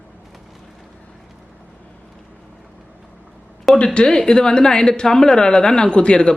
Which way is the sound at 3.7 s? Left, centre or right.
Left.